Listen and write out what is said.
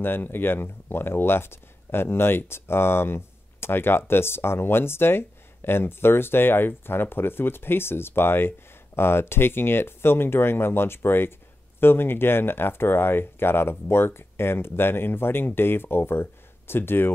And then again, when I left at night, I got this on Wednesday, and Thursday I kind of put it through its paces by taking it, filming during my lunch break, filming again after I got out of work, and then inviting Dave over to do